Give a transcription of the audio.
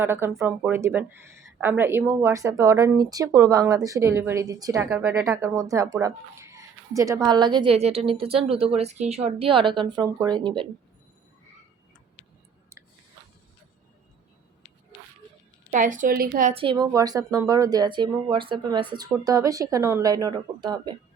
Order confirm করে দিবেন। আমরা ইমো হোয়াটসঅ্যাপে অর্ডার নিচ্ছি, পুরো বাংলাদেশে ডেলিভারি দিচ্ছি, ঢাকার বাইরে ঢাকার মধ্যে। আপুরা যেটা ভালো লাগে, যে যেটা নিতে চান দ্রুত করে স্ক্রিনশট দিয়ে অর্ডার কনফার্ম করে নেবেন। প্রাইসটাও লেখা আছে, ইমো হোয়াটসঅ্যাপ নাম্বারও দেওয়া আছে। ইমো হোয়াটসঅ্যাপে মেসেজ করতে হবে, সেখানে অনলাইন অর্ডার করতে হবে।